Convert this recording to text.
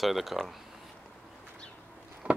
Inside the car.